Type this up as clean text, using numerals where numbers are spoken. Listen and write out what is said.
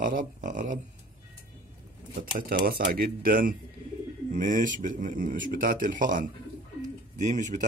أقرب أقرب. فتحتها واسعة جدا، مش بتاعت الحقن دي، مش بتاعت.